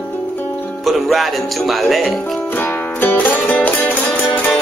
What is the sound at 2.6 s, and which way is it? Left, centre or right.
Music, left.